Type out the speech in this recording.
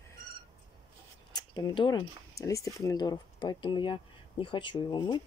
Помидоры, листья помидоров. Поэтому я не хочу его мыть.